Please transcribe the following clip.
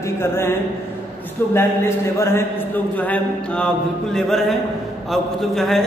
कर रहे हैं। कुछ लोग लैंडलेस लेबर हैं, कुछ लोग जो है बिल्कुल लेबर हैं और कुछ लोग जो है।